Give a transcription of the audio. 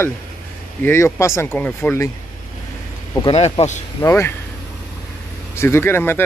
Y ellos pasan con el forklift, porque no hay espacio, ¿no ves? Si tú quieres meter